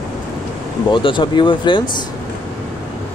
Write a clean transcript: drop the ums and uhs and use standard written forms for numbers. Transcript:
बहुत अच्छा व्यू है फ्रेंड्स।